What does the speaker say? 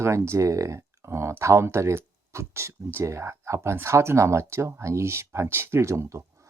이제 다음 달에 이제 앞 한 4주 남았죠. 한 20, 한 7일 정도.